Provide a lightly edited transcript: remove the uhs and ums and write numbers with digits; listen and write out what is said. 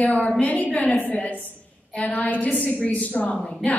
There are many benefits, and I disagree strongly. Now,